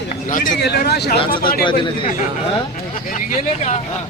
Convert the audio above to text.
तिकडे गेल्यावर अशी आपाप आडे पडतील. घरी गेले का?